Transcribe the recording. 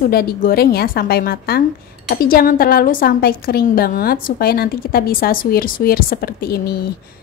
Sudah digoreng ya sampai matang, tapi jangan terlalu sampai kering banget supaya nanti kita bisa suwir-suwir seperti ini.